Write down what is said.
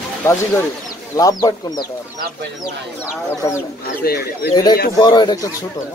বাজিগরি। Lovebird কোনটা তার? এটা একটু বড়, এটা একটু ছোট।